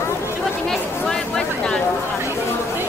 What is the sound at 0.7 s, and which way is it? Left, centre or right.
Chatter, centre.